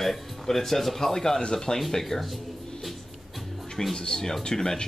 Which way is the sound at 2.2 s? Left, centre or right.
Centre.